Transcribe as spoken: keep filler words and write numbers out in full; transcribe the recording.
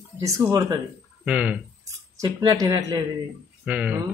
Risk పుడుతుంది, చెప్పినట్టు వినట్లేదు ఇది.